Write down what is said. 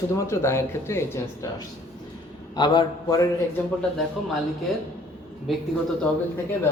শুধুমাত্র দায়ের ক্ষেত্রে এই চেঞ্জটা আসছে। আবার পরের এক্সাম্পলটা দেখো, মালিকের ব্যক্তিগত তহবিল থেকে।